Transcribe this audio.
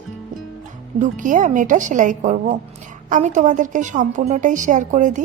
ঢুকিয়ে আমি এটা সেলাই করব। আমি তোমাদেরকে সম্পূর্ণটাই শেয়ার করে দিই।